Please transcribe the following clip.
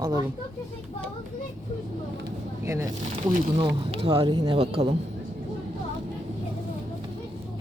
Alalım. Yine uygun o tarihine bakalım.